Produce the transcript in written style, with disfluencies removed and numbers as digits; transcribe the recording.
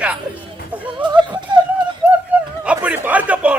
அப்படி பார்க்க போன.